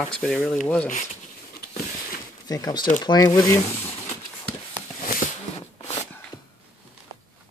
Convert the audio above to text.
But it really wasn't. Think I'm still playing with you?